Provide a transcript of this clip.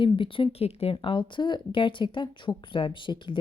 Bütün keklerin altı gerçekten çok güzel bir şekilde.